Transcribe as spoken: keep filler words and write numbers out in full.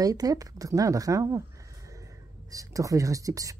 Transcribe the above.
Heb. Ik dacht, nou, daar gaan we. Is toch weer gestipte.